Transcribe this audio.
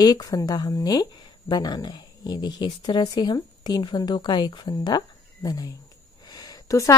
एक फंदा हमने बनाना है। ये देखिए इस तरह से हम 3 फंदों का एक फंदा बनाएंगे। तो।